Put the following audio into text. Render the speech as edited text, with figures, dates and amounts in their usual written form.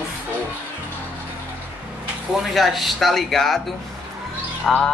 O forno. O forno já está ligado.